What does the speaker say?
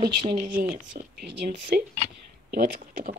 Обычный леденец. Вот леденцы. И вот такой.